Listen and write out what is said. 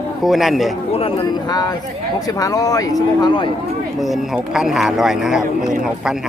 คู่นั่นเด้ คู่นั้นมัน5 6500 16 500 16,500นะครับ16,500